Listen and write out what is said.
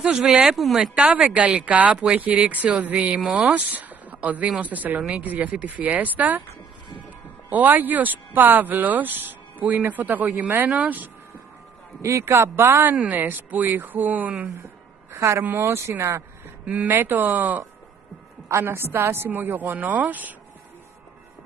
Βλέπουμε τα βεγγαλικά που έχει ρίξει ο Δήμος Θεσσαλονίκης για αυτή τη φιέστα. Ο Άγιος Παύλος που είναι φωταγωγημένος, οι καμπάνες που ηχούν χαρμόσυνα με το αναστάσιμο γεγονός.